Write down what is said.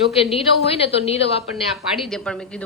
જો કે નીરવ હોય ને તો નીરવ આપણને આ પાડી દે, પણ મેં કીધું.